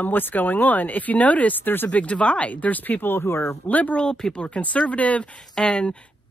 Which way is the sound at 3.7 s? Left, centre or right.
Left.